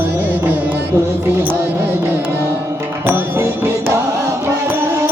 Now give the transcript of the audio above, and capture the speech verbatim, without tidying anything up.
गळा तुळसी हार गळा, पासी पितांबर.